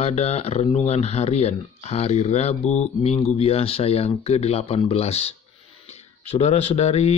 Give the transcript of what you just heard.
Pada renungan harian hari Rabu Minggu biasa yang ke-18. Saudara-saudari,